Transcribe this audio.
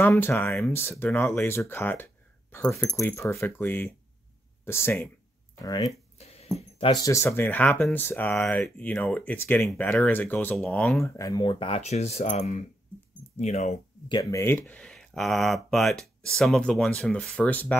Sometimes they're not laser cut perfectly, perfectly the same. All right. That's just something that happens. You know, it's getting better as it goes along and more batches, you know, get made. But some of the ones from the first batch